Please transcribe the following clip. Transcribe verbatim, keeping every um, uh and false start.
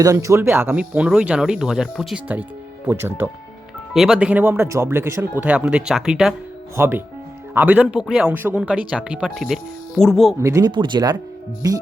আবেদন চলবে আগামী পনেরোই জানুয়ারি দু হাজার পঁচিশ তারিখ পর্যন্ত। এবার দেখে নেব আমরা জব লোকেশন, কোথায় আপনাদের চাকরিটা হবে। আবেদন প্রক্রিয়ায় অংশগ্রহণকারী চাকরি প্রার্থীদের পূর্ব মেদিনীপুর জেলার বি।